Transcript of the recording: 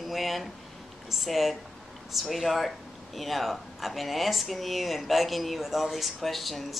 Wynn. I said, sweetheart, you know, I've been asking you and bugging you with all these questions.